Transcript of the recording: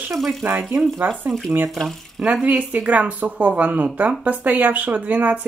Быть на 1-2 сантиметра. На 200 грамм сухого нута, постоявшего 12